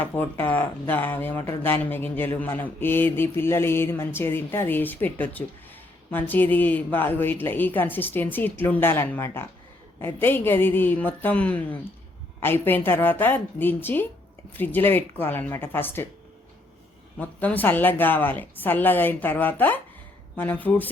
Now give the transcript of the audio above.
సపోటా, ఏమంటారు, దానిమ్మ గింజలు, మనం ఏది పిల్లలు ఏది మంచిగా తింటే అది వేసి పెట్టొచ్చు. మంచిది బాగా ఇట్లా ఈ కన్సిస్టెన్సీ ఇట్లా ఉండాలన్నమాట. అయితే ఇక ఇది మొత్తం అయిపోయిన తర్వాత దించి ఫ్రిడ్జ్లో పెట్టుకోవాలన్నమాట. ఫస్ట్ మొత్తం చల్లగా కావాలి. చల్లగా అయిన తర్వాత మనం ఫ్రూట్స్.